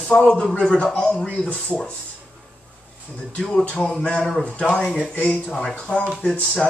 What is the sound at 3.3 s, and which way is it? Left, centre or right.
Speech, centre.